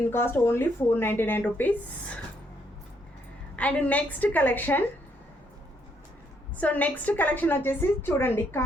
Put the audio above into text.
Cost only 499 rupees. And next collection. So next collection వచ్చేసి చూడండి.